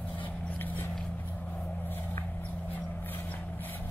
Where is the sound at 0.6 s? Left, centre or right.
Left.